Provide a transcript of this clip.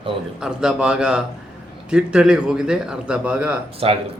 ಅರ್ಧ ಭಾಗ ತೀರ್ಥಹಳ್ಳಿಗೆ ಹೋಗಿದೆ, ಅರ್ಧ ಭಾಗ ಸಾಗರ.